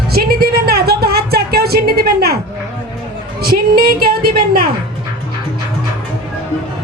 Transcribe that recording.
সিন্নি দিবেন না, যত হাত চাক কেউ সিন্নি দিবেন না, সিন্নি কেউ দিবেন না।